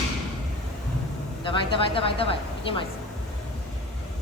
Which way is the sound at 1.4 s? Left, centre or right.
Centre.